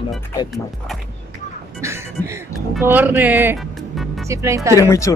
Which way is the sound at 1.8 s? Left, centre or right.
Centre.